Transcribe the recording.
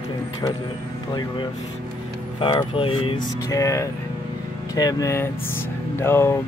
And cut it, play with fireplace, cat, cabinets, dog.